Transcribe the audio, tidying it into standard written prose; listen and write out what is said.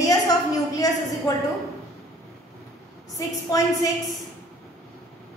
Radius of nucleus is equal to 6.6.